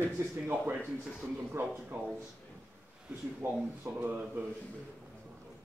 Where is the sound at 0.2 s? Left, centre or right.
Right.